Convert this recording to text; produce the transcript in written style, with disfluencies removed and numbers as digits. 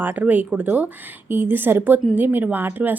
Water వేయకూడదు, ఇది సరిపోతుంది. మీరు వాటర్.